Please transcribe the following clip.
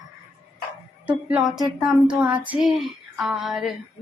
তো প্লটের দাম তো আছে, আর।